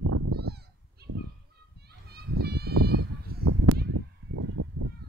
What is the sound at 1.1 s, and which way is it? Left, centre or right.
Fowl, right.